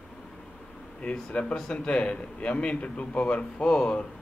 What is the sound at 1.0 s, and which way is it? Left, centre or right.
A man's voice, left.